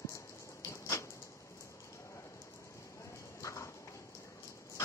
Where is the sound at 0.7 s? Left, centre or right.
Left.